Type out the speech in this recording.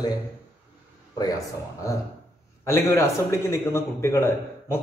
അല്ലേ? പ്രയാസമാണ്. അല്ലെങ്കിൽ ഒരു അസംബ്ലിക്ക് നിൽക്കുന്ന കുട്ടികളെ.